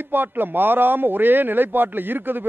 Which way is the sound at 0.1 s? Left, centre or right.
Right.